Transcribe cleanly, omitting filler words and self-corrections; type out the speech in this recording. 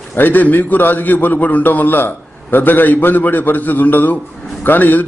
అయితే మీకు రాజకీయ పలుకుబడి ఉండటం వల్ల పెద్దగా ఇబ్బంది పడే పరిస్థితి ఉండదు. కానీ ఎదుటి